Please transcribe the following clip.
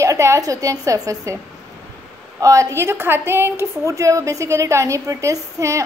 Attach होते हैं एक सरफेस से। और ये जो खाते हैं इनकी फूड जो है वो basically tiny protist हैं।